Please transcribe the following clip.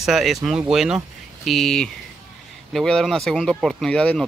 Es muy bueno y le voy a dar una segunda oportunidad en